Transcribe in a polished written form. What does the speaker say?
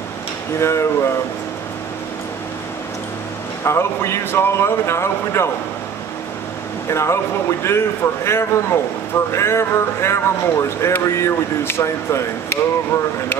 You know, I hope we use all of it, and I hope we don't. And I hope what we do forevermore, forever, evermore, is every year we do the same thing over and